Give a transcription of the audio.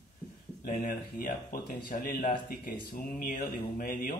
La energía potencial elástica es un miedo de un medio.